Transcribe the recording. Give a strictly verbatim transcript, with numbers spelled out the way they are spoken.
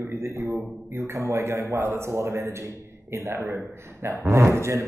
You will you'll come away going, wow, that's a lot of energy in that room. Now, maybe the gender